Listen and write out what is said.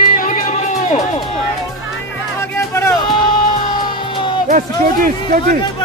आगे बढ़ो, आगे बढ़ो। Security, security.